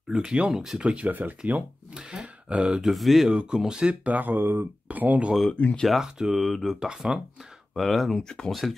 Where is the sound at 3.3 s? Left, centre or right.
Centre.